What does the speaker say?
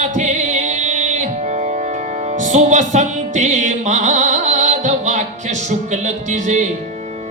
सुवसंती माधवाख्य शुक्ल तिजे.